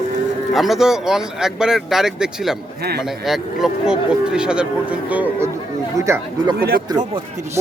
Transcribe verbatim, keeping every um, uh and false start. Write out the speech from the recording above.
আমরা তো অন- একবারে ডাইরেক্ট দেখছিলাম, মানে এক লক্ষ বত্রিশ হাজার পর্যন্ত দুইটা, দুই লক্ষ বত্রিশ। বত্রিশ।